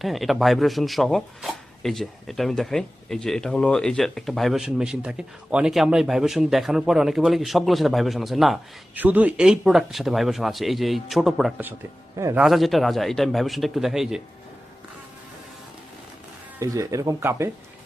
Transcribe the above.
হ্যাঁ, এটা ভাইব্রেশন সহ। এই যে এটা আমি দেখাই, এই যে এটা হলো এই যে একটা ভাইব্রেশন মেশিন থাকে। অনেকে আমরা এই ভাইব্রেশন দেখানোর পরে অনেকে বলে কি সবগুলোর সাথে ভাইব্রেশন আছে, না, শুধু এই প্রোডাক্টের সাথে ভাইব্রেশন আছে, এই যে এই ছোট প্রোডাক্টের সাথে। হ্যাঁ, রাজা যেটা রাজা, এটা আমি ভাইব্রেশনটা একটু দেখাই। এই যে এরকম কাপে।